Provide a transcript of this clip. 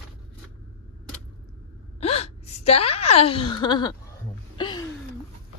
Stop!